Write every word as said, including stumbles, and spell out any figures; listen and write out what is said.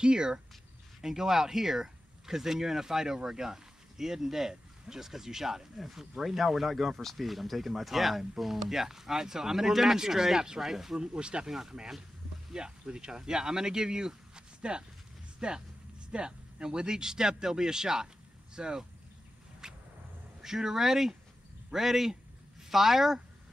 Here and go out here, because then you're in a fight over a gun. He isn't dead just because you shot him. Yeah, right now, we're not going for speed. I'm taking my time. Yeah. Boom. Yeah. All right, so I'm gonna We're matching our demonstrate. steps, right? Okay. We're, we're stepping on command. Yeah. With each other. Yeah, I'm gonna give you step, step, step. And with each step, there'll be a shot. So, shooter ready, ready, fire.